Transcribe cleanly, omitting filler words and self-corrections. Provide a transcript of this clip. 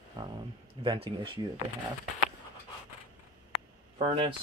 venting issue that they have. Furnace.